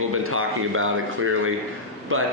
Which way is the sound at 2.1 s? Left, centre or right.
Right.